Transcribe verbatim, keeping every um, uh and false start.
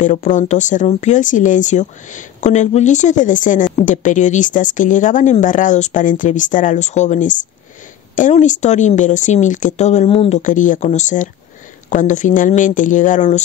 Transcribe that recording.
Pero pronto se rompió el silencio con el bullicio de decenas de periodistas que llegaban embarrados para entrevistar a los jóvenes. Era una historia inverosímil que todo el mundo quería conocer. Cuando finalmente llegaron los